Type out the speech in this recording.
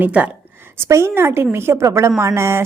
Spain நாட்டின் மிக பிரபலமான